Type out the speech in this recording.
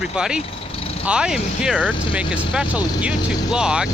Everybody, I am here to make a special YouTube vlog.